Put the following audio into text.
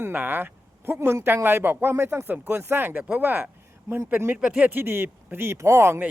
หนา พวกมึงจังไรบอกว่าไม่ต้องสมควรสร้างแต่เพราะว่ามันเป็นมิตรประเทศที่ดีดีพ่อเนี่ย